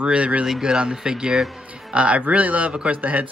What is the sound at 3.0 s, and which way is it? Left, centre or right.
Speech, right.